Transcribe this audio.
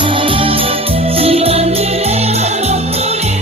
집안일 내어놓고.